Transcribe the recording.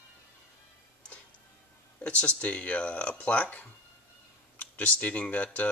It's just a plaque, just stating that